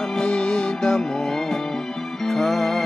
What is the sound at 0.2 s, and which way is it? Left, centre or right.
Music, centre.